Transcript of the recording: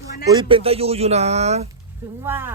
อุ้ยเป็นตะยูอยู่นะ ถึงว่า